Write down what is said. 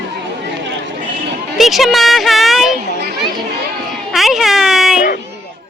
Deekshamma, hi hi hi.